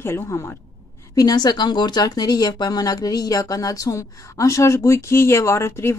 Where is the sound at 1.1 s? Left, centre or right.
Left.